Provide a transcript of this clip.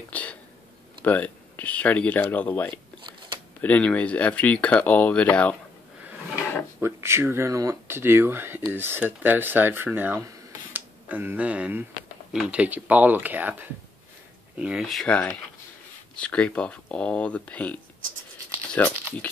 But just try to get out all the white. But anyways, after you cut all of it out, what you're going to want to do is set that aside for now, and then you're going to take your bottle cap and you're going to try scrape off all the paint. So you can